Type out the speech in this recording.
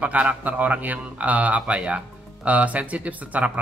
Karakter orang yang apa ya, sensitif secara.